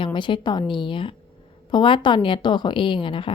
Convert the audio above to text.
ยังไม่ใช่ตอนนี้อะ เพราะว่าตอนนี้ตัวเขาเองอะนะคะ